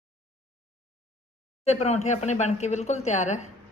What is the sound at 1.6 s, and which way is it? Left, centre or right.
Speech, centre.